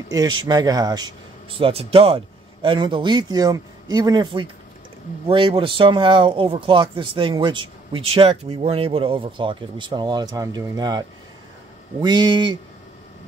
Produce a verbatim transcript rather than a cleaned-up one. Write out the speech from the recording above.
Ish megahash. So that's a dud. And with the lithium, even if we were able to somehow overclock this thing, which we checked, we weren't able to overclock it. We spent a lot of time doing that. We